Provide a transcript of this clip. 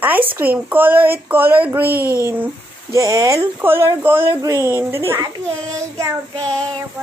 Ice cream, color it color green. JL, color, color green. Dali.